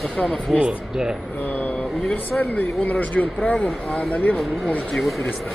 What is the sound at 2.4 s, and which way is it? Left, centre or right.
Speech, left.